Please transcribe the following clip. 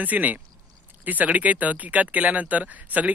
एजन्सीने ती सगळी काही तहकीकात केल्यानंतर सगळी.